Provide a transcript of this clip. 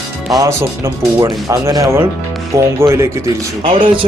ആ സ്വപ്നം പൂവണി. അങ്ങനെ അവൾ കോങ്കോയിലേക്ക് തിരിച്ചു. അവിടെ വെച്ച്.